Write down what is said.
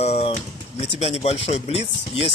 Для тебя небольшой блиц. Есть